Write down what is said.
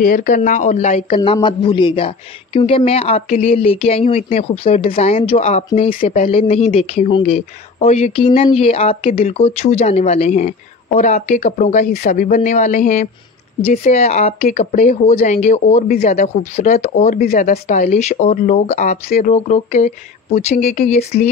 Share करना और like करना मत भूलिएगा, क्योंकि मैं आपके लिए लेके आई हूँ इतने खूबसूरत डिज़ाइन जो आपने इससे पहले नहीं देखे होंगे और यकीनन ये आपके दिल को छू जाने वाले हैं और आपके कपड़ों का हिस्सा भी बनने वाले हैं, जिससे आपके कपड़े हो जाएंगे और भी ज़्यादा खूबसूरत और भी ज़्यादा स्टाइलिश और लोग आपसे रोक रोक के पूछेंगे कि ये स्लीव।